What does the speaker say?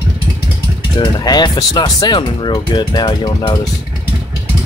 2.5. It's not sounding real good now, you'll notice.